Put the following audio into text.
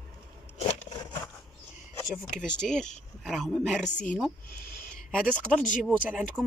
شوفوا كيفاش داير، راهم مهرسينو. هذا تقدر تجيبوه حتى لعندكم.